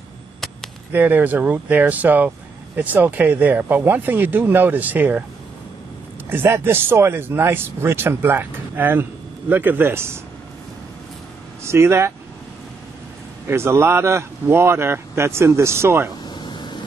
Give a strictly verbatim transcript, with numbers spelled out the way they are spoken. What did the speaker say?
There, there's a root there, so it's okay there. But one thing you do notice here is that this soil is nice, rich, and black. And look at this. See that? There's a lot of water that's in this soil.